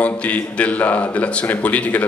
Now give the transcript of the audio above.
Dell'azione politica.